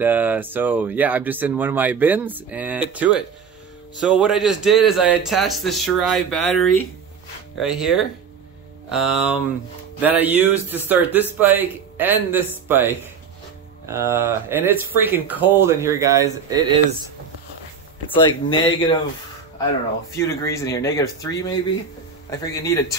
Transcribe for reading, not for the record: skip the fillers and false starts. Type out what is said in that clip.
So yeah, I'm just in one of my bins and get to it. So what I just did is I attached the Shorai battery right here that I used to start this bike and this bike. And it's freaking cold in here, guys. It's like negative, I don't know, a few degrees in here, -3 maybe. I freaking need a